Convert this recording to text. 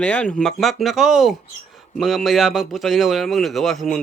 Na yan, makmak nako. Mga mayabang putang ina, wala namang nagawa sa mundo.